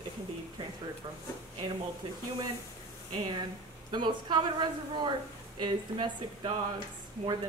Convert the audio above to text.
It can be transferred from animal to human, and the most common reservoir is domestic dogs. More than